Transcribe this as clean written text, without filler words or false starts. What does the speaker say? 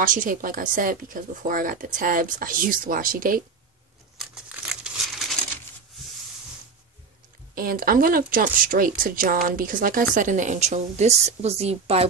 Washi tape, like I said, because before I got the tabs, I used washi tape. And I'm going to jump straight to John because, like I said in the intro, this was the buy